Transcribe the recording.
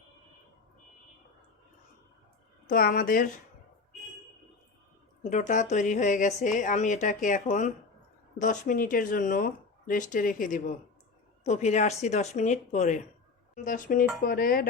তো আমাদের ডোটা তৈরি হয়ে গেছে। আমি এটাকে এখন 10 মিনিটের জন্য রেস্টে রেখে দিব। তো ফিরে আসছি 10 মিনিট পরে। 10 মিনিট পরে।